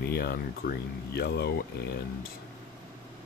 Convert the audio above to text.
Neon green, yellow, and.